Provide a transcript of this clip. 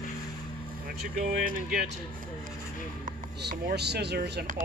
Why don't you go in and get some more scissors and